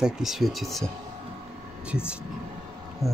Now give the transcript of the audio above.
Так и светится. 30.